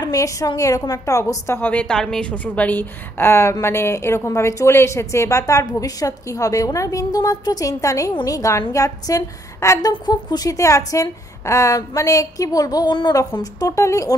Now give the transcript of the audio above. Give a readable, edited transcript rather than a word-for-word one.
মেয়ের সঙ্গে এরকম একটা অবস্থা হবে, তার মেয়ে শ্বশুরবাড়ি মানে এরকমভাবে চলে এসেছে, বা তার ভবিষ্যৎ কি হবে, ওনার বিন্দুমাত্র চিন্তা নেই। উনি গান গাচ্ছেন, একদম খুব খুশিতে আছেন, মানে কি বলবো, অন্যরকম, টোটালি।